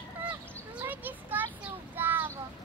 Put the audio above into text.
Poi discorso un cavo.